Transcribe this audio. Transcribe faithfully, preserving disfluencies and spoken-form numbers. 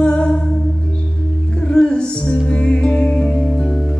Mais que recebi.